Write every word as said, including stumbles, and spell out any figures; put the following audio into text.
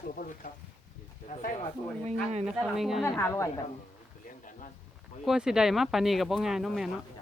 ตัวบรุษครับ แต่ใส่หน่อยตัวนี้ ไม่ง่ายนะคะไม่ง่าย เงินห้าร้อยบัดนี้ กลัวสิได้มาปานนี้ก็บ่ง่ายเนาะแม่เนาะ